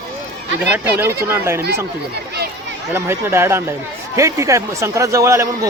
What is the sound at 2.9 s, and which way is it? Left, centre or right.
Speech, centre.